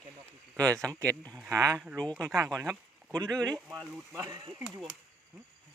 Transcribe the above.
ก็สังเกตหารูข้างๆก่อนครับ คุณรื้อดิ มาหลุดมา ยวง